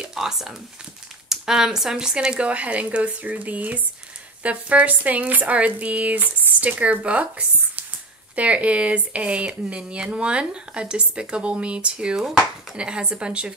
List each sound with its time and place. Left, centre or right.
0.0 s speech: centre